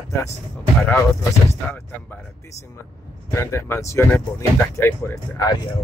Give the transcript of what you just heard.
Comparado a otros estados, están baratísimas. Grandes mansiones bonitas que hay por esta área.